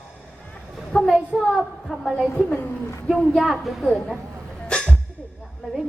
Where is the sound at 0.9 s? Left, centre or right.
Centre.